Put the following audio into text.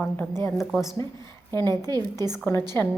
ఉంటుంది. అందుకోసమే నేనైతే ఇవి తీసుకొని వచ్చి అన్ని.